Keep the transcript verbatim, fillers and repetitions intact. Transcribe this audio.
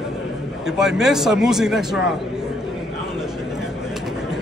If I miss, I'm losing next round.